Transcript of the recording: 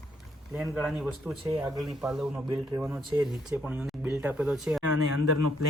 Plane ગળાની વસ્તુ છે. આગળની પાલવનો બેલ્ટ રહેવાનો છે, નીચે પણ યુનિક બેલ્ટ આપેલો છે અને અંદરનો પ્લેન.